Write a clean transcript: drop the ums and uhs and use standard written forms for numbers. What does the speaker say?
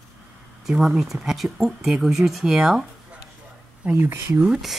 Do you want me to pet you? Oh, there goes your tail. Are you cute?